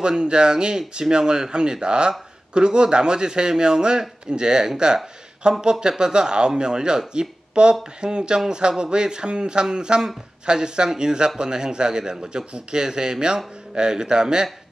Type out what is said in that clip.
원장이 지명을 합니다. 그리고 나머지 3명을 이제 그러니까 헌법재판소 9명을요. 입법, 행정사법의 333 사실상 인사권을 행사하게 되는 거죠. 국회 3명, 그 다음에